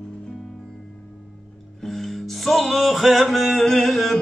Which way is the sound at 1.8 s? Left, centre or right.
Centre.